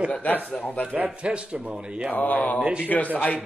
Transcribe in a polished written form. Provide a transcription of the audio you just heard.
That's on that That testimony, yeah. My initial because testimony.